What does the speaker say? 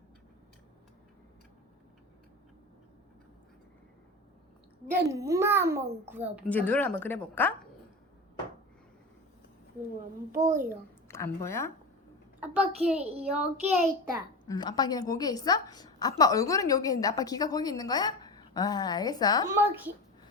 내 눈만 한번 그려볼까? 이제 눈을 한번 그려볼까? 눈 안 보여. 안 보여? 아빠 귀 여기에 있다. 응, 아빠 귀는 거기에 있어? 아빠 얼굴은 여기 있는데 아빠 귀가 거기 있는 거야? 아, 알겠어. 엄마 귀.